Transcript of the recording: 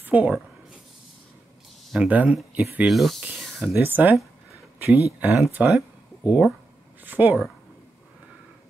4. And then if we look at this side, 3 and 5 or 4.